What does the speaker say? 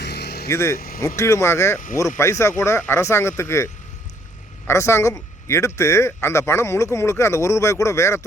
இது முற்றிலுமாக ஒரு பைசா கூட அரசாங்கம் எடுத்து அந்த பணம் முழுக்க முழுக்க அந்த ஒரு ரூபாய் கூட வேறு.